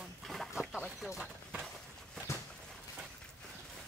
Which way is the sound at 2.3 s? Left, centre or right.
Left.